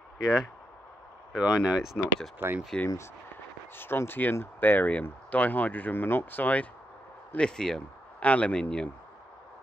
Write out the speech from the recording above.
Yeah? But I know it's not just plain fumes. Strontium, barium, dihydrogen monoxide, lithium, aluminium.